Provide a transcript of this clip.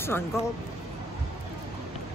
唇膏。